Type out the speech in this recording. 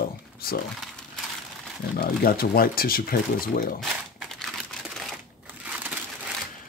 So, and you got your white tissue paper as well.